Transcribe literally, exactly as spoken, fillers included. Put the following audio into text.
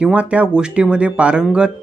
किंवा त्या गोष्टीमध्ये पारंगत.